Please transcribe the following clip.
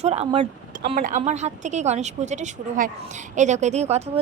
আমার আমার আমার হাত থেকেই গণেশ পুজোটা শুরু হয়। এই দেখো, এদিকে কথা।